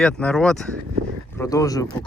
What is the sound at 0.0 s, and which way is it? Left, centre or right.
Speech, centre.